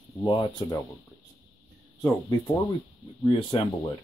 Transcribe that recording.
Lots of elbow grease. So before we reassemble it,